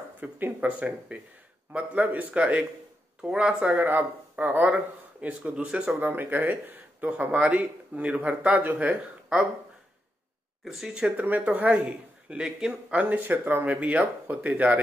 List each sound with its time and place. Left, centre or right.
0.2 s speech: right
3.7 s speech: right
5.9 s speech: right
10.6 s speech: centre
11.1 s speech: right
11.8 s a man's voice: centre
13.1 s speech: right